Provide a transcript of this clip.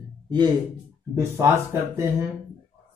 ये विश्वास करते हैं।